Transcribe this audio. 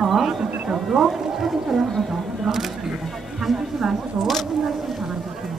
적극적으로 사진 촬영 한번 더 하도록 하겠습니다. 당기지 마시고 살며시 잡아주시면.